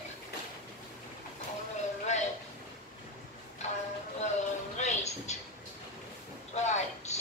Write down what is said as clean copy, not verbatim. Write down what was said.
I will read. I will read. Write.